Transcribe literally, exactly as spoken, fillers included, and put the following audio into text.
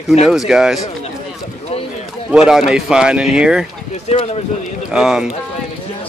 Who knows, guys, what I may find in here. Um,